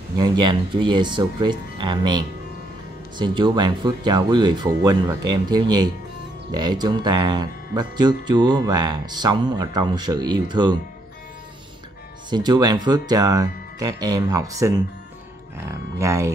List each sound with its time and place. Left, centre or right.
0.2 s speech: centre
12.3 s speech: centre